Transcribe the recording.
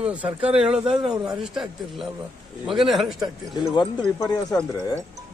ಸರ್ಕಾರ ಹೇಳೋದಾದ್ರೆ ಅವ್ರು ಅರೆಸ್ಟ್ ಆಗ್ತಿರ್ಲಿಲ್ಲ, ಅವರ ಮಗನೇ ಅರೆಸ್ಟ್ ಆಗ್ತಿರ್ಲಿಲ್ಲ. ಇಲ್ಲಿ ಒಂದು ವಿಪರ್ಯಾಸ ಅಂದ್ರೆ.